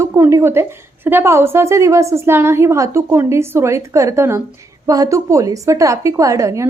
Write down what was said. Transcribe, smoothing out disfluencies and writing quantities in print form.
कोंडी होते. सध्या पावसाचे दिवस असल्यानं ही वाहतूक कोंडी सुरळीत करताना वाहतूक पोलीस व ट्रॅफिक वार्डन यांना.